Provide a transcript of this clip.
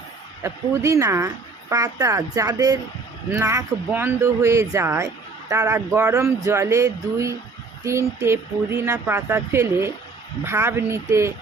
পুদিনা পাতা যাদের নাক বন্ধ হয়ে যায় তারা গরম জলে 2-3টে পুদিনা পাতা ফেলে ভাপ নিতে।